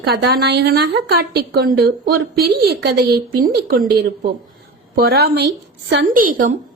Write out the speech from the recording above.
கதாநாயகனாக காட்டிக்கொண்டு ஒரு பெரிய கதையை பின்னிக் கொண்டிருப்போம். பொறாமை, சந்தேகம்,